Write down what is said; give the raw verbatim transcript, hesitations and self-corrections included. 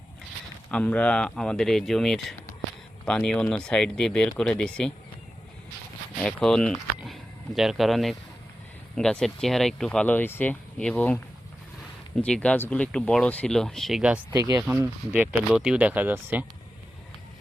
আমরা আমাদের এই জমির পানি অন্য সাইড দিয়ে বের করে দিছি এখন, যার কারণে গাছের চেহারা একটু ভালো হয়েছে এবং যে গাছগুলো একটু বড় ছিল সেই গাছ থেকে এখন দু একটা লতিও দেখা যাচ্ছে।